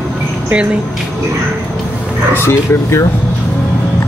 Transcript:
Really? Yeah. You see it, baby girl?